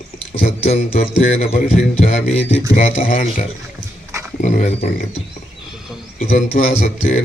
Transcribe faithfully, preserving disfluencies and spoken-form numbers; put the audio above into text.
సత్యం త్వర్తేన పరిషించామీతి ప్రాతః అంటారు మన వేద పండితులు. కృతంత్వా సత్యేన.